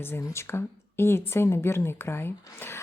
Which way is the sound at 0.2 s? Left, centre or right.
Left.